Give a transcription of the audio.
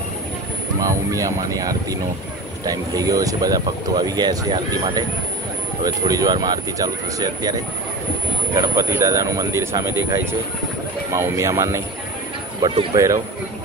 મા ઉમિયા માની આરતીનો ટાઈમ થઈ ગયો છે. બધા ભક્તો આવી ગયા છે આરતી માટે. હવે થોડી જ વારમાં આરતી ચાલુ થશે. અત્યારે ગણપતિ દાદાનું મંદિર સામે દેખાય છે, મા ઉમિયા માની, બટુક ભૈરવ.